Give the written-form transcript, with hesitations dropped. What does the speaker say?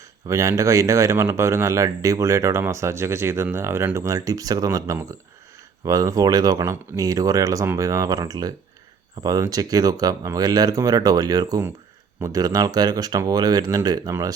അപ്പോൾ ഞാൻ എൻ്റെ കൈയിൻ്റെ കാര്യം പറഞ്ഞപ്പോൾ അവർ നല്ല അടിപൊളിയായിട്ട് അവിടെ മസാജൊക്കെ ചെയ്ത് തന്ന് അവർ 2-3 ടിപ്സൊക്കെ തന്നിട്ടുണ്ട് നമുക്ക്. അപ്പോൾ അതൊന്ന് ഫോളോ ചെയ്ത് നോക്കണം. നീര് കുറയാനുള്ള സംഭവം പറഞ്ഞിട്ടുള്ളത്. അപ്പോൾ അതൊന്ന് ചെക്ക് ചെയ്ത് നോക്കാം. നമുക്ക് എല്ലാവർക്കും വരാം കേട്ടോ, വലിയവർക്കും മുതിർന്ന ആൾക്കാരൊക്കെ ഇഷ്ടംപോലെ വരുന്നുണ്ട്. നമ്മളെ.